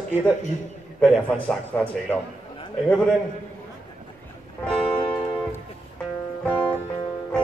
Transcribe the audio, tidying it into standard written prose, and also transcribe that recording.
Gætter I, hvad det er for en sang, der er tale om. Er I med på den?